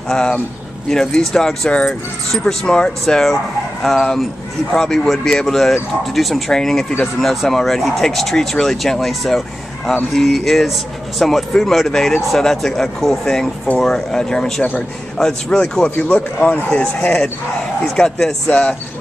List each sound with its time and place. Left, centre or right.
0.1 s speech: centre
17.9 s speech: centre